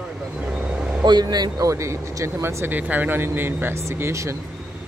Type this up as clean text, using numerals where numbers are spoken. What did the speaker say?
Oh, you didn't, oh, the gentleman said they're carrying on in the investigation.